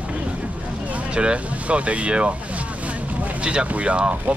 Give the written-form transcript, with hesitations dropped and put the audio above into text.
一个，阁有第二个无？这只贵啦吼，我。